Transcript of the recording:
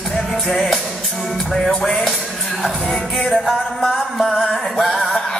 Every day to play away. I can't get her out of my mind. Wow.